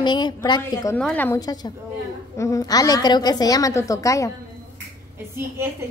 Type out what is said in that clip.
También es práctico, ¿no? La muchacha. Ale creo que se llama tu tocaya. Sí, este.